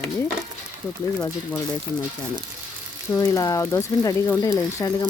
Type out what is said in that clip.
So please watch it more days on my channel. So ఇలా దోశ పిండి రెడీగా ఉంటే ఇలా ఇన్స్టాంట్గా.